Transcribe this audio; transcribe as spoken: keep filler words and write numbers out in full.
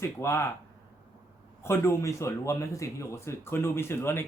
สึกว่า คนดูมีส่วนร่วมนั่นคือสิ่งที่หยกรู้สึก คนดูมีส่วนร่วมใน